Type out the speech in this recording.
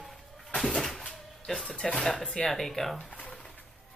Just to test out to see how they go.